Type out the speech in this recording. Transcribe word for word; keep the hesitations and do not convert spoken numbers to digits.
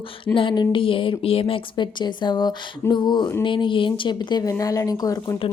నా నుండి ఏ ఏం ఎక్స్పెక్ట్ చేసావో, నువ్వు నేను ఏం చెబితే వినాలని కోరుకుంటున్నావు.